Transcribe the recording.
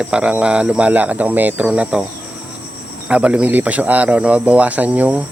Parang lumalakad ang metro na to. Habang lumilipas yung araw, nababawasan yung